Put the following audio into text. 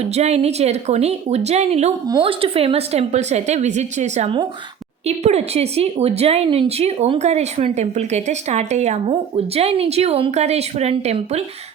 ఉజ్జయిని చేరుకొని ఉజ్జయినిలో most famous temples అయితే visit చేశాము. ఇప్పుడు వచ్చేసి ఉజ్జయిని నుంచి ఓంకారేశ్వరం టెంపుల్కి అయితే స్టార్ట్ అయ్యాము. ఉజ్జయిని నుంచి ఓంకారేశ్వరం టెంపుల్